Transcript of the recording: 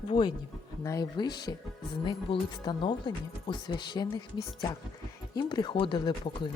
Воїнів. Найвищі з них були встановлені у священних місцях. Їм приходили поклонятися.